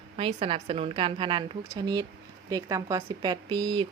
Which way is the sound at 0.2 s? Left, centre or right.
Right.